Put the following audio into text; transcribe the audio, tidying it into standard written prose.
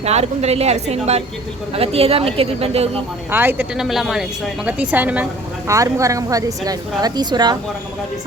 யாருக்கும் தலையிலே அரசு என்பார். அகத்தியதாம் நிக்கத்தில் பந்தயோகி ஆயிரத்தெட்டு மகத்தீசாய நம. ஆறுமுக அரங்க மகாதேசிகாய நம. அகத்தீஸ்வரா.